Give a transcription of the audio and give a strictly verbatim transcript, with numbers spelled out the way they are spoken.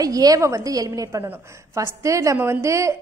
ஏவை வந்து எலிமினேட் பண்ணணும். ஃபஸ்ட்டு நம்ம வந்து.